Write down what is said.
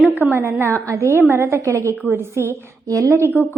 ರೇಣುಕಮ್ಮನನ್ನು ಅದೇ ಮರದ ಕೆಳಗೆ ಕೂರಿಸಿ ಎಲ್ಲರಿಗೂ.